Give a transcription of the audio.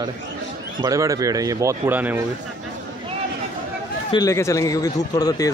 बड़े बड़े पेड़ हैं ये, बहुत पुराने हैं वो भी। फिर लेके चलेंगे क्योंकि धूप थोड़ा सा तेज़।